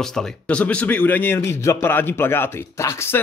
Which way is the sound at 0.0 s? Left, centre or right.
Centre.